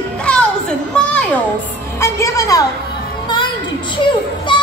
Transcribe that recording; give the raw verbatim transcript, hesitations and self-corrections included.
Thousand miles and given out ninety-two.